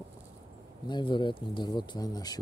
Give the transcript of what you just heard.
Най-вероятно дърво това е нашия.